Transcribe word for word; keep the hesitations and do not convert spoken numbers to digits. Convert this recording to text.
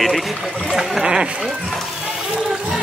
Vedi?